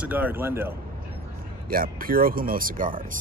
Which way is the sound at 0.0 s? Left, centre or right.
Centre.